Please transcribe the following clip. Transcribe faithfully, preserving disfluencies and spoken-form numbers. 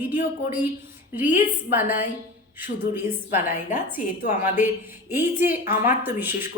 Video করি, reels বানাই। শুধু রিলস বানাই না, যেহেতু আমাদের এই যে আমার তো বিশেষ।